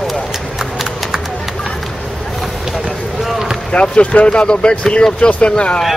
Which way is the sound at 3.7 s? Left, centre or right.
Left.